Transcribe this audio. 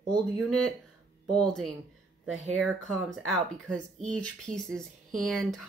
Old unit, balding. The hair comes out because each piece is hand